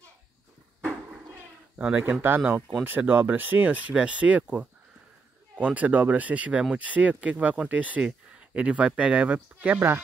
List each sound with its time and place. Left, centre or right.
1.8 s speech: right
9.8 s speech: right